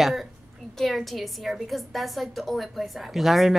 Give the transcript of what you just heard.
You're guaranteed to see her because that's like the only place that I was. Because I remember.